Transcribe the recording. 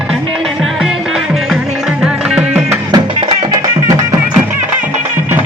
தன்னே நானே நானே நானே நானே.